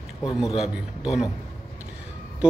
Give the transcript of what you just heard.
और मुर्रा भी, दोनों। तो।